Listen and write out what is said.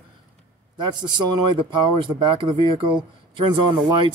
That's the solenoid that powers the back of the vehicle, turns on the lights.